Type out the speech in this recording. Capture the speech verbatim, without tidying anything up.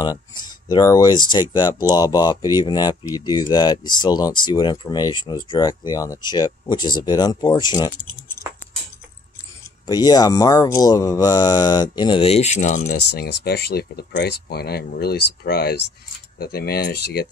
It. There are ways to take that blob off, but even after you do that, you still don't see what information was directly on the chip, which is a bit unfortunate. But yeah, marvel of uh, innovation on this thing, especially for the price point. I am really surprised that they managed to get